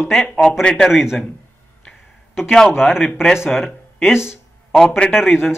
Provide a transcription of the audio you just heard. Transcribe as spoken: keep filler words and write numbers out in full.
हैं operator region. तो क्या होगा, रिप्रेसर इस ऑपरेटर रीजन।